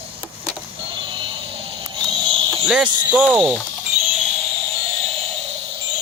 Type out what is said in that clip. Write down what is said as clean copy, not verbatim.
Let's go.